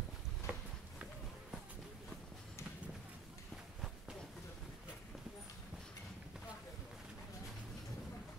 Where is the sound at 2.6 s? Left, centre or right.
Left.